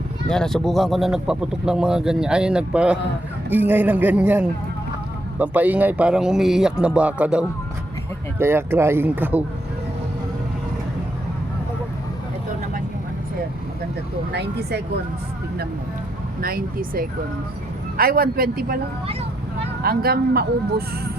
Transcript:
Yan, nasubukan ko na nagpaputok ng mga ganyan. Ay, nagpa-ingay ng ganyan. Pampaingay, parang umiiyak na baka daw. Kaya crying cow. Ito naman yung ano, sir, maganda to. 90 seconds. Tignan mo. 90 seconds. Ay, 120 pala. Hanggang maubos.